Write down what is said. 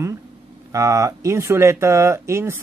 Insulator.